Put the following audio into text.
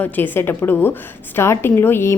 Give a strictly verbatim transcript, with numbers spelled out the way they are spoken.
చేసేటప్పుడు స్టార్టింగ్లో ఈ.